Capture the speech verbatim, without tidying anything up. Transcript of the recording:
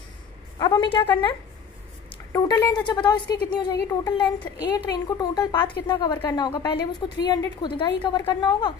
अब हमें क्या करना है, टोटल लेंथ, अच्छा बताओ इसकी कितनी हो जाएगी टोटल लेंथ। ए ट्रेन को टोटल पाथ कितना कवर करना होगा, पहले उसको थ्री हंड्रेड खुद का ही कवर करना होगा।